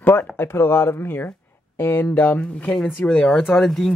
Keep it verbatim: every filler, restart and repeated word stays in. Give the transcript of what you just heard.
But I put a lot of them here, and um, you can't even see where they are. It's a lot of Dean.